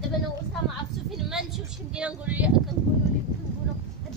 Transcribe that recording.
دابا أنا وأسامة عرفتو فين ما نمشيو شي مدينة نقولوا. هاد.